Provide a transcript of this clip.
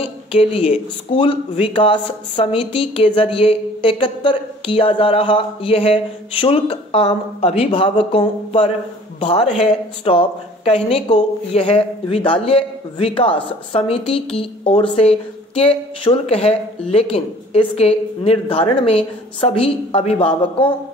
के लिए स्कूल विकास समिति के जरिए एकत्र किया जा रहा यह शुल्क आम अभिभावकों पर भार है। स्टॉप। कहने को यह विद्यालय विकास समिति की ओर से तय शुल्क है, लेकिन इसके निर्धारण में सभी अभिभावकों।